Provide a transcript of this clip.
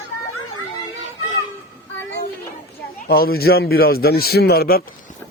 Alacağım birazdan. İşim var bak.